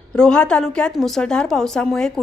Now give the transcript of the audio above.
रोहा तालुक्यात मुसळधार पावसामुळे.